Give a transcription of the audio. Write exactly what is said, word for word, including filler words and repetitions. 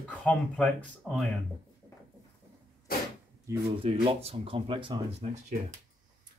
Complex ion. You will do lots on complex ions next year.